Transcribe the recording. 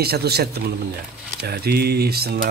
Ini satu set teman-teman ya. Jadi senar.